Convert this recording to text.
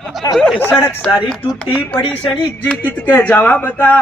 सड़क सारी टूटी पड़ी सैनिक जी, कित के जावां बता।